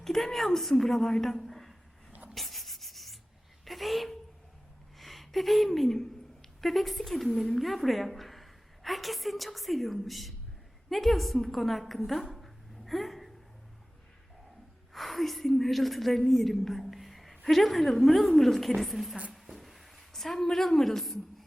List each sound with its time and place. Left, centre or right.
0.0 s a woman's voice: centre
2.3 s rub: centre
3.7 s a sound: centre
4.9 s a woman's voice: centre
14.9 s a woman's voice: centre
19.3 s a sound: centre